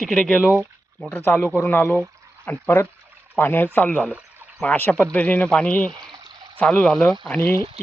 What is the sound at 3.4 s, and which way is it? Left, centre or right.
Speech, left.